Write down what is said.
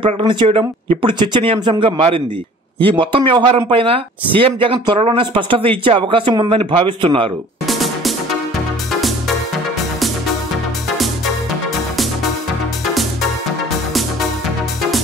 ప్రకటన చేయడం ఇప్పుడు చర్చనీయాంశంగా మారింది. ఈ మొత్తం వ్యవహారంపైన సీఎం జగన్ త్వరలోనే స్పష్టత ఇచ్చే అవకాశం ఉందని భావిస్తున్నారు.